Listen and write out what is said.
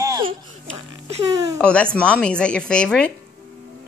Oh, that's mommy. Is that your favorite?